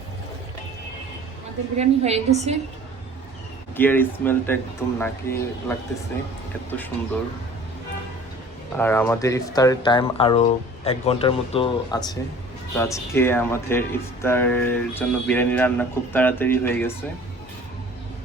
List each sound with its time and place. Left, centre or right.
1.7 s a woman's voice: centre
3.8 s speech: centre
8.7 s speech: centre